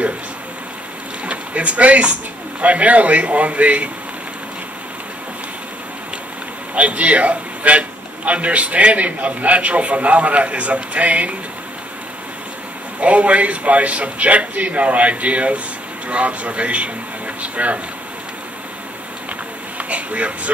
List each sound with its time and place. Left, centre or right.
1.2 s a man's voice: right
6.7 s a man's voice: right
13.0 s a man's voice: right
19.8 s speech: right